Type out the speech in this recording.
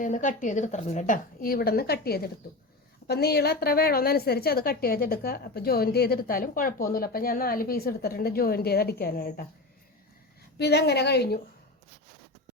Cut ചെയ്തെടുത്തിട്ടുണ്ട് കേട്ടോ. ഇവിടെ നിന്ന് കട്ട് ചെയ്തെടുത്തു. അപ്പം നീളം എത്ര വേണമെന്നനുസരിച്ച് അത് കട്ട് ചെയ്തെടുക്കുക. അപ്പോൾ ജോയിൻ ചെയ്തെടുത്താലും കുഴപ്പമൊന്നുമില്ല. അപ്പം ഞാൻ 4 പീസ് എടുത്തിട്ടുണ്ട് ജോയിൻ ചെയ്ത് അടിക്കാനാണ് കേട്ടോ. അപ്പം ഇതങ്ങനെ കഴിഞ്ഞു.